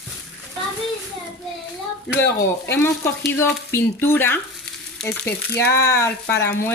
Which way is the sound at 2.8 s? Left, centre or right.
Centre.